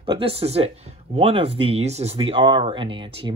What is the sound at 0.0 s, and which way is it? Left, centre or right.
Speech, right.